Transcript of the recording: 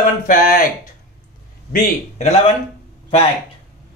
Fact. B. Relevant fact.